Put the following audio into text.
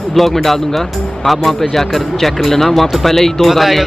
Blog में डाल दूंगा, आप वहाँ पे जाकर चेक कर लेना। वहाँ पे पहले ही दो गाने।